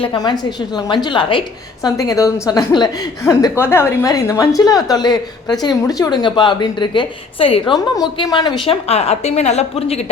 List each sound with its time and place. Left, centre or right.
0.0 s a woman's voice: centre